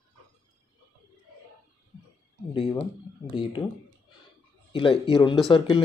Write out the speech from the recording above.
D1 D2 ఇలా ఈ రెండు సర్కిల్ని.